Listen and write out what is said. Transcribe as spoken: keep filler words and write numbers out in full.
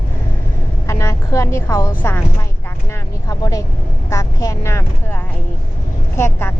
ขนาดเขื่อนที่เขาสร้างไว้กักน้ำนี่เขาบ่ได้กักแค่น้ำเพื่อให้ แค่กัก